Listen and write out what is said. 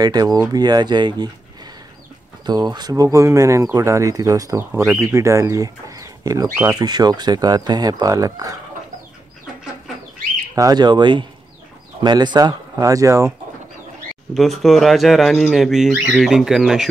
है वो भी आ जाएगी। तो सुबह को भी मैंने इनको डाली थी दोस्तों और अभी भी डाली है। ये लोग काफ़ी शौक़ से खाते हैं पालक। आ जाओ भाई मेलिसा, आ जाओ। दोस्तों राजा रानी ने भी ब्रीडिंग करना शुरू।